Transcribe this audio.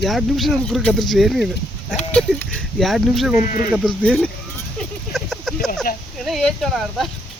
2 ನಿಮಿಷ ಒಂದು ಕುರಿ ಕತ್ತರಿಸಿ ಏನಿದೆ? 2 ನಿಮಿಷ ಒಂದು ಕುರಿ ಕತ್ತರಿಸ್ತೀನಿ. ಅರ್ಧ.